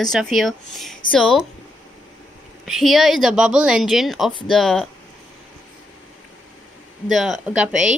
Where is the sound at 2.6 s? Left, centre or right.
Centre.